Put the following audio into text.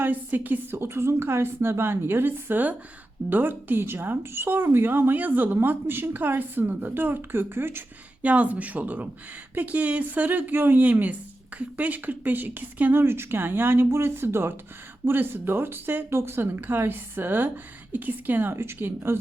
Karşısı 8 ise 30'un karşısına ben yarısı 4 diyeceğim. Sormuyor ama yazalım. 60'ın karşısını da 4 kök 3 yazmış olurum. Peki sarı gönyemiz 45 45 ikizkenar üçgen, yani burası 4. Burası 4 ise 90'ın karşısı ikizkenar üçgenin